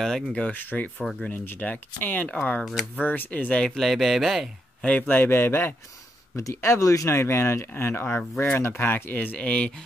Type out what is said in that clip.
That can go straight for Greninja deck. And our reverse is a Flabébé. Hey, Flabébé. With the evolutionary advantage, and our rare in the pack is a